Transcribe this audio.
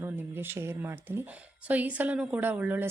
ನಿಮಗೆ ಶೇರ್ ಮಾಡ್ತೀನಿ. ಸೊ ಈ ಸಲನೂ ಕೂಡ ಒಳ್ಳೊಳ್ಳೆ.